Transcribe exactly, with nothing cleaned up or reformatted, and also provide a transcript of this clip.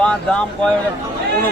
দাম কয়।